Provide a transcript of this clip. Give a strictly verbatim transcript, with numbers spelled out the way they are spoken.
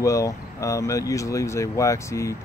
Well, um, it usually leaves a waxy.